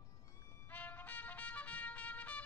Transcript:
(no speech)